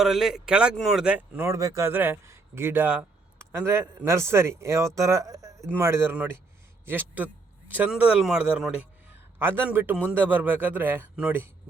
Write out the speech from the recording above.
ಅವರಲ್ಲಿ ಕೆಳಗೆ ನೋಡಿದೆ, ನೋಡಬೇಕಾದ್ರೆ ಗಿಡ ಅಂದರೆ ನರ್ಸರಿ ಯಾವ ಥರ ಇದು ಮಾಡಿದಾರೆ ನೋಡಿ, ಎಷ್ಟು ಚಂದದಲ್ಲಿ ಮಾಡಿದಾರೆ ನೋಡಿ. ಅದನ್ನು ಬಿಟ್ಟು ಮುಂದೆ ಬರಬೇಕಾದ್ರೆ ನೋಡಿ.